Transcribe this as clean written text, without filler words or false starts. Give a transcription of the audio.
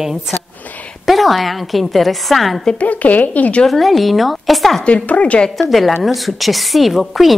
Però è anche interessante perché il giornalino è stato il progetto dell'anno successivo, quindi.